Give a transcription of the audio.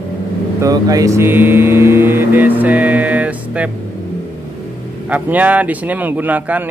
Untuk IC DC step up-nya di sini menggunakan